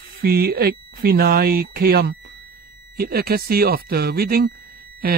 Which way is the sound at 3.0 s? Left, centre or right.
Right.